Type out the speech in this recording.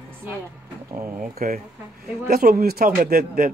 Yeah. Oh, okay. That's what we was talking about. That.